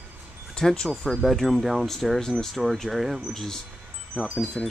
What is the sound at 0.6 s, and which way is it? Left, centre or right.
Speech, centre.